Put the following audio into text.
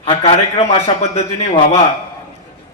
हा कार्यक्रम अशा पद्धतीने व्हावा.